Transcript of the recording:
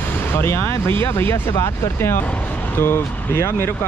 और यहाँ है भैया, भैया से बात करते हैं। तो भैया मेरे को।